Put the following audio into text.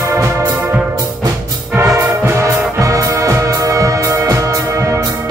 (no speech)